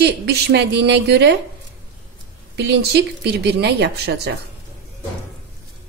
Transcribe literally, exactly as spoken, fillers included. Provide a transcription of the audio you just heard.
Bişmədiyinə görə bilinçik bir-birinə yapışacaq.